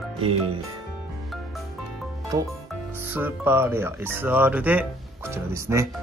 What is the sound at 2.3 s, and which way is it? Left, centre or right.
Speech, centre.